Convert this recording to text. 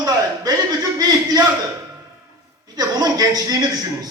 Beli bükük bir ihtiyardı. Bir de bunun gençliğini düşünün.